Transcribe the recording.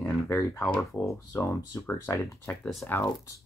and very powerful. So I'm super excited to check this out.